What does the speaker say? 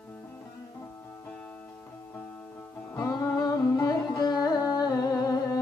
Anam nerede?